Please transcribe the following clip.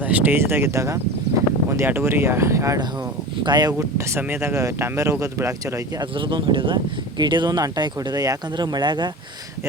ಸ್ಟೇಜ್ದಾಗ ಇದ್ದಾಗ ಒಂದು 2.5 2 ಕಾಯಿ ಆಗೋ ಸಮಯದಾಗ ಟಾಂಬೆ ರೋಗದ ಬೀಳಕ್ಕೆ ಚಾಲು ಐತಿ. ಅದ್ರದ್ದೊಂದು ಹೊಡ್ಯೋದು, ಕೀಟದೊಂದು ಅಂಟಾಕಿ ಹೊಡ್ಯೋದು. ಯಾಕಂದ್ರೆ ಮಳ್ಯಾಗ.